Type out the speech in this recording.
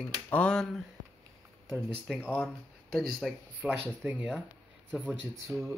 On, turn this thing on, then just like flash the thing, yeah. It's a Fujitsu.